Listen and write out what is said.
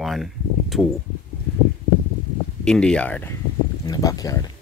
1, 2 in the yard, in the backyard.